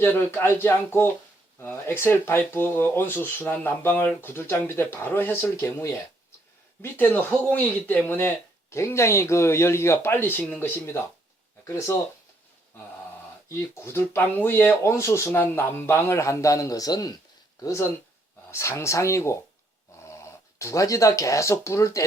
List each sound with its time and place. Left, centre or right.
0.0 s speech: left
5.5 s a man's voice: left
6.8 s speech: left
8.7 s a man's voice: left
13.5 s speech: left
14.8 s a man's voice: left
17.6 s a man's voice: left
20.6 s a man's voice: left